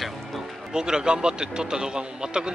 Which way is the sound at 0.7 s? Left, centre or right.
Centre.